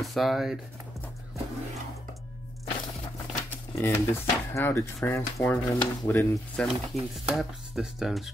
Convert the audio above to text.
Side. And this is how to transform him within 17 steps. This is the